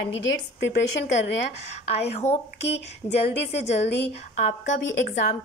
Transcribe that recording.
Candidates preparation कर रहे हैं, I hope कि जल्दी से जल्दी आपका भी एग्ज़ाम।